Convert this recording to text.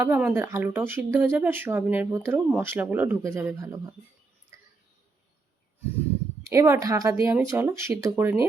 আমাদের আলুটাও সিদ্ধ হয়ে যাবে আর সোয়াবিনের ভেতরেও মশলাগুলো ঢুকে যাবে ভালোভাবে। এবার ঢাকা দিয়ে আমি চলো সিদ্ধ করে নিয়ে।